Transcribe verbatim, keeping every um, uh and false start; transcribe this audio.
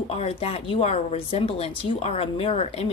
are that. You are a resemblance. You are a mirror image.